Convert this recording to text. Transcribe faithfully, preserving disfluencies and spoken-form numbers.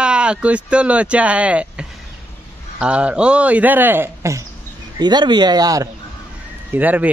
कुछ तो लोचा है। और ओ इधर है, इधर भी है यार, इधर भी।